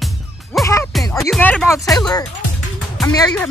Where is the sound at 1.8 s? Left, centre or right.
Centre.